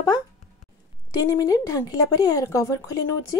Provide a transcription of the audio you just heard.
3 minute ଢାଙ୍କିଲା ପରେ ଏହାର cover ଖୋଲି ନେଉଛି।